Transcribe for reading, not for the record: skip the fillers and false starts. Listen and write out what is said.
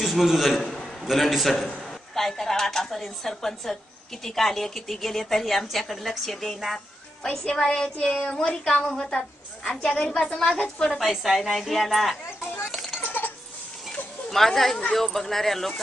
मंजूर झाली गलंडीसाठी. काय करावं आतापर्यंत सरपंच किती काले किती गेले तरी आमच्याकडे लक्ष देणार. पैसे वाल्याचे मोरी काम होतात, आमच्या गरीबाचं मागच पडत. पैसा नाही द्यायला. माझा व्हिडिओ बघणाऱ्या लोक.